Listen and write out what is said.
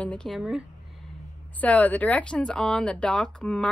In the camera. So the directions on the Doc.